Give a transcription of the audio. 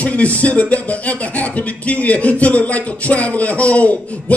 Katrina shit'll never ever happen again. Feeling like I'm traveling home.